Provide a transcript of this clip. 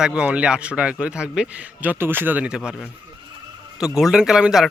থাকবে অনলি 800 টাকা করে থাকবে, যত খুশি তত নিতে পারবেন। তো গোল্ডেন কালার মধ্যে।